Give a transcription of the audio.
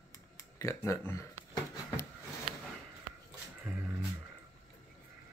Getting it. And